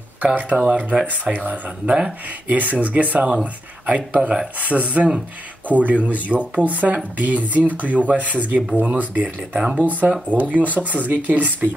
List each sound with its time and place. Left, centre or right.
0.2 s speech: right
1.3 s speech: right
1.9 s speech: right
2.4 s speech: right